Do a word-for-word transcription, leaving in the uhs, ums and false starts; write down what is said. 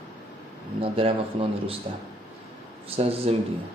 На деревах воно не росте. Все з землі.